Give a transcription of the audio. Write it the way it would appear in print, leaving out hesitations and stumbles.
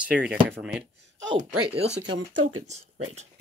Fairy deck ever made. Oh, right, they also come with tokens. Right.